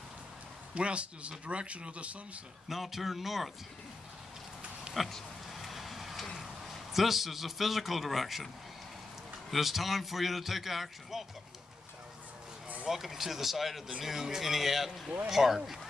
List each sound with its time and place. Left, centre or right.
0.7 s speech: right
2.7 s a man's voice: centre
5.0 s a man's voice: centre
5.5 s a sound: centre
9.5 s a man's voice: centre
12.9 s a man's voice: centre